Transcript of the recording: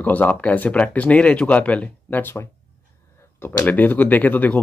Because आपका ऐसे practice नहीं रह चुका है पहले, that's why. तो पहले देखे तो देखो।